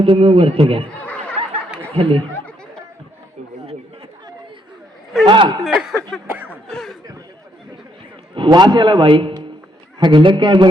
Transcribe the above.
तुम्ही वरच घ्या खाली. हा, वास याला भाई. हा गेलं काय?